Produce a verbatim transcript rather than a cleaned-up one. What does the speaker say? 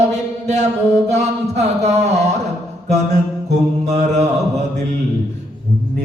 മൂകാന്ധകാരം കനക്കുന്ന രാവതിൽ. മുന്നിൽ.